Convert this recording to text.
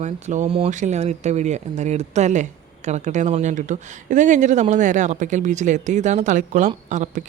അവൻ സ്ലോ മോഷനിൽ അവൻ ഇട്ട വീഡിയോ എന്തായാലും എടുത്തല്ലേ കിടക്കട്ടെ എന്ന് പറഞ്ഞിട്ടിട്ടു. ഇത് കഴിഞ്ഞിട്ട് നമ്മൾ നേരെ അറപ്പയ്ക്കൽ ബീച്ചിലെത്തി. ഇതാണ് തളിക്കുളം അറപ്പയ്ക്കൽ.